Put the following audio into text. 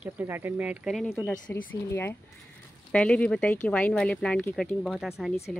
अपने गार्डन में ऐड करें, नहीं तो नर्सरी से ही ले आए। पहले भी बताई कि वाइन वाले प्लांट की कटिंग बहुत आसानी से।